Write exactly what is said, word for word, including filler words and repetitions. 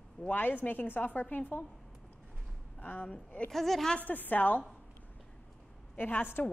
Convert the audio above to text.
Why is making software painful? Um, because it has to sell. It has to